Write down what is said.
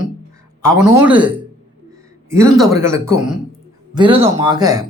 அவனோடு இருந்தவர்களுக்கும் விரோதமாக.